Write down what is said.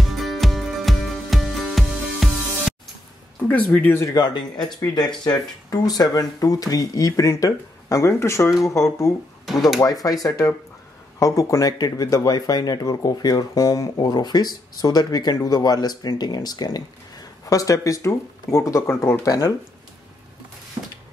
Today's video is regarding HP DeskJet 2723 e-printer. I'm going to show you how to do the Wi-Fi setup, how to connect it with the Wi-Fi network of your home or office so that we can do the wireless printing and scanning. First step is to go to the control panel.